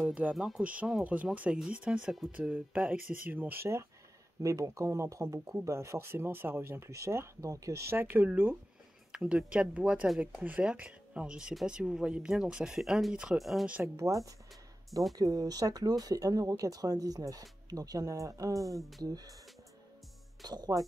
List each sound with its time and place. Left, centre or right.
0.0 s speech: centre
1.5 s speech: centre
2.5 s speech: centre
4.4 s speech: right
7.9 s speech: right
9.1 s speech: centre
15.1 s speech: right
18.8 s speech: centre
19.0 s speech: right
20.4 s speech: right